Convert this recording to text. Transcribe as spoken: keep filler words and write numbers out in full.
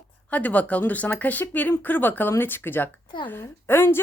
Hadi bakalım, dur sana kaşık vereyim, kır bakalım ne çıkacak. Tamam. Önce